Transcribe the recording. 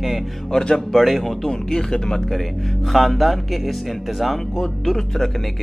और जब बड़े हों तो उनकी खिदमत करें। ख़ानदान के इस इंतज़ाम को दुरुस्त रखने के।